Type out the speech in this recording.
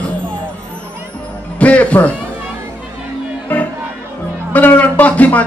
Paper. I don't run batty man.